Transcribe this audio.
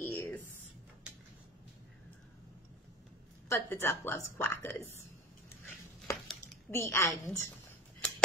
But the duck loves quackers. The end.